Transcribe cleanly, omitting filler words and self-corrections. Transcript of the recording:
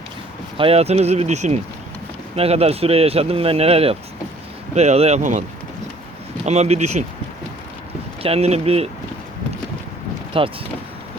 Hayatınızı bir düşünün. Ne kadar süre yaşadım ve neler yaptım. Veya da yapamadım. Ama bir düşün. Kendini bir tart.